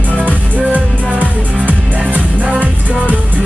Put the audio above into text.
A good night. That tonight's gonna be.